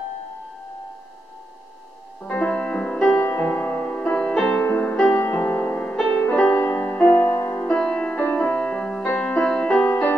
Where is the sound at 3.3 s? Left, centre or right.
Centre.